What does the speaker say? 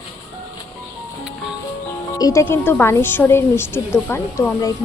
এটা কিন্তু বানেশ্বরের মিষ্টির দোকান। তো আমরা এখান